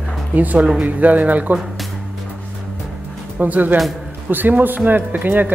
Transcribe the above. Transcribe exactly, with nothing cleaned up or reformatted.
Insolubilidad en alcohol. Entonces vean, pusimos una pequeña